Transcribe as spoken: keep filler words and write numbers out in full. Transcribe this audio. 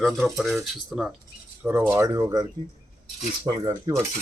నిరంతరం పర్యవేక్షిస్తున్న గౌరవ ఆర్డీఓ గారికి, ప్రిన్సిపల్ గారికి, వారి.